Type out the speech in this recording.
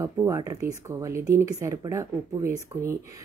Cup water తీసుకోవాలి. దీనికి సరిపడా ఉప్పు వేసుకుని.